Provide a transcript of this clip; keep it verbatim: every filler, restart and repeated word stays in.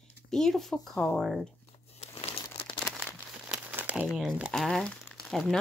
Beautiful card. And I have not.